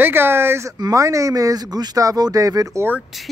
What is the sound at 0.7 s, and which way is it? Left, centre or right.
Speech, right.